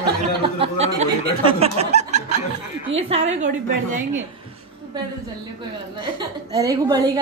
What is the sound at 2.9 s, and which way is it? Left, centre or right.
Speech, centre.